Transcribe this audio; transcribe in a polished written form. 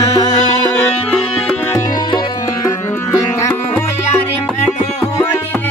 (no speech)